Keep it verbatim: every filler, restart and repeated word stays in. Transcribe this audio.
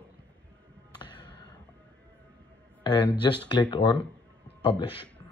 And just click on publish.